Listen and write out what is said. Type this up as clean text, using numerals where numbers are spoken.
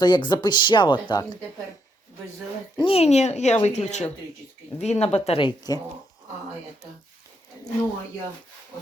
То як запищав отак. Він тепер без електрики. Ні, я Чи він виключив. електричний? Він на батарейки. О, а это, ну, а я.